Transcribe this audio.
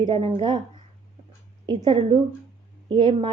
విధానంగా ఇతరులు ఏ.